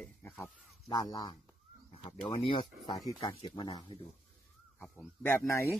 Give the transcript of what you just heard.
นะครับ ด้านล่าง นะครับ เดี๋ยววันนี้มาสาธิตการเก็บมะนาวให้ดู ครับผมแบบไหน